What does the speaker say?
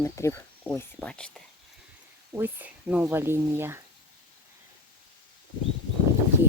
Ось, бачите. Ось нова лінія. Такі.